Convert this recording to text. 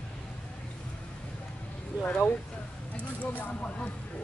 Ở đâu?